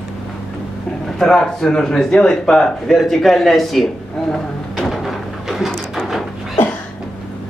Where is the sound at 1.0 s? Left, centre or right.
Centre.